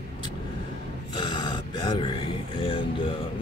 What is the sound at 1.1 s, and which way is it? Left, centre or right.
Speech, centre.